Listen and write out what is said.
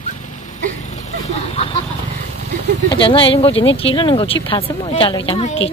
Ở chỗ này chúng cô chỉ nên chỉ nó nên có chip phá sớm mà trả lời chẳng kịp.